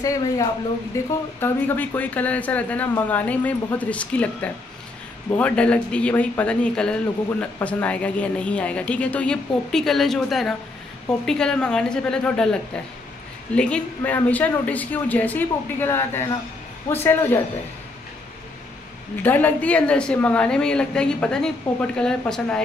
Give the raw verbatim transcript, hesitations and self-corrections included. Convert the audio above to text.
भाई आप लोग देखो, कभी कभी कोई कलर ऐसा रहता है ना, मंगाने में बहुत रिस्की लगता है, बहुत डर लगती है कि भाई पता नहीं ये कलर लोगों को पसंद आएगा कि या नहीं आएगा, ठीक है। तो ये पोपटी कलर जो होता है ना, पोपटी कलर मंगाने से पहले थोड़ा डर लगता है, लेकिन मैं हमेशा नोटिस की हूँ जैसे ही पोपटी कलर आता है ना वो सेल हो जाता है। डर लगती है अंदर से मंगाने में, ये लगता है कि पता नहीं पोपट कलर पसंद आएगा।